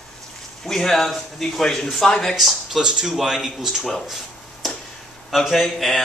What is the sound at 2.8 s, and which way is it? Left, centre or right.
Speech, centre.